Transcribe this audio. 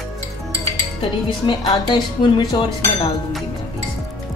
करीब इसमें आधा स्पून मिर्च और इसमें डाल दूँगी मैं अभी इसमें।